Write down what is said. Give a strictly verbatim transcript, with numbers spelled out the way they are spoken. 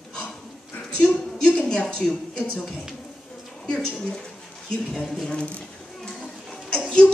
Two? You can have two. It's okay. Here, Julia. You can, Danny. You.